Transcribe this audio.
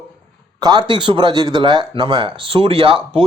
கார்த்திக் சுப்புராஜ் இயக்கத்தில் நம்ம சூர்யா, பூ.